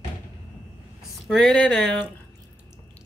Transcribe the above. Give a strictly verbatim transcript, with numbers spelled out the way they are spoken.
Spread it out.